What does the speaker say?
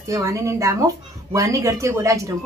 Waan inni dhaamuuf waan inni gartee godhaa jiran.